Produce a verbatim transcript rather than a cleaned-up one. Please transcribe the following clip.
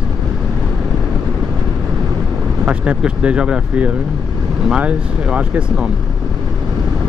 Faz tempo que eu estudei geografia, viu? Mas eu acho que é esse nome.